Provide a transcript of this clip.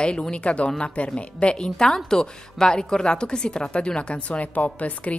L'unica donna per me. Beh, intanto va ricordato che si tratta di una canzone pop scritta